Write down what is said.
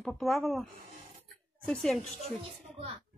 Поплавала. Совсем чуть-чуть.